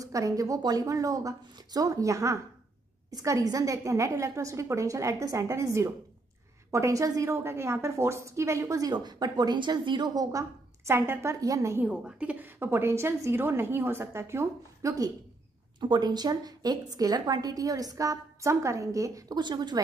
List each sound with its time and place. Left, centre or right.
0.0 s a woman's voice: right
10.1 s a woman's voice: right
10.9 s a woman's voice: right
11.4 s a woman's voice: right
11.8 s a woman's voice: centre; by 15.1 s right
15.8 s a woman's voice: right
19.3 s a woman's voice: right